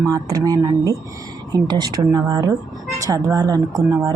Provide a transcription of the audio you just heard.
మాత్రమేనండి. ఇంట్రెస్ట్ ఉన్నవారు, చదవాలనుకున్నవారు.